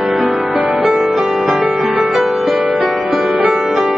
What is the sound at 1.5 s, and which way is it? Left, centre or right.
Music, right.